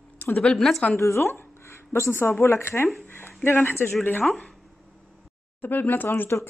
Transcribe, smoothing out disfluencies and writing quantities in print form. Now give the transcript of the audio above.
ودابا البنات غندوزو باش نصاوبوا la crème اللي غنحتاجو ليها. دابا البنات غنوجدوا.